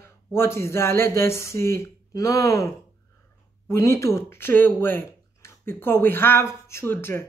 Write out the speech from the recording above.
What is that? Let them see. No, we need to train well because we have children.